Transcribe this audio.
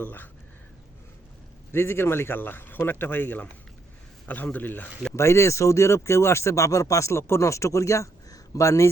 আল্লাহ রিজিকের মালিক আল্লাহ। ফোন একটা পাই গেলাম, আলহামদুলিল্লাহ। বাইরে সৌদি আরব কেউ আসছে বাবার 5 লক্ষ নষ্ট করিয়া বা।